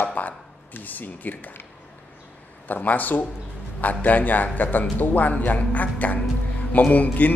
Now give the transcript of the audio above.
Dapat disingkirkan. Termasuk adanya ketentuan yang akan memungkinkan.